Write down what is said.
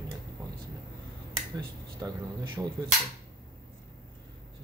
Дополнительно. То есть также она защелкивается.